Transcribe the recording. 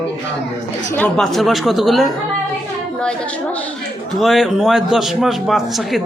তোমার বাচ্চার বয়স কত করলে? 9-10 মাস। 9-10 মাস বাচ্চাকে।